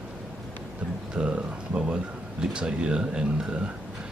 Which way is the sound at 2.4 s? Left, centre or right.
Centre.